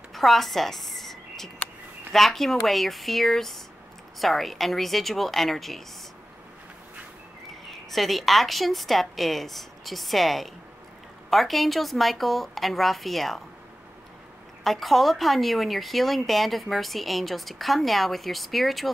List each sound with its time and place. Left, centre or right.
0.1 s a sound: centre
2.1 s speech: centre
7.6 s speech: centre
14.6 s speech: centre